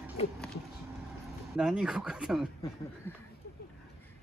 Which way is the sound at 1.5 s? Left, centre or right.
Centre.